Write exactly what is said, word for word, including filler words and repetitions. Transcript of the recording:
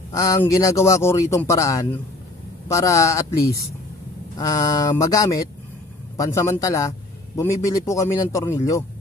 Ang ginagawa ko ritong paraan para at least uh, magamit pansamantala, bumibili po kami ng tornilyo.